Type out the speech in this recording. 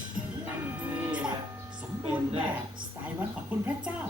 นี่ไง สมบูรณ์แบบสไตล์วันขอบคุณพระเจ้า